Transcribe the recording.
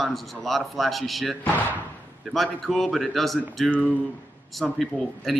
There's a lot of flashy shit that might be cool, but it doesn't do some people any